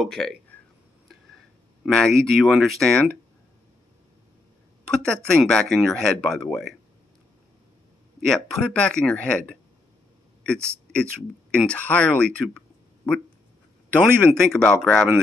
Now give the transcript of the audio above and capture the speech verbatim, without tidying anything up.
Okay. Maggie, do you understand? Put that thing back in your head, by the way. Yeah, put it back in your head. It's, it's entirely too... What? Don't even think about grabbing the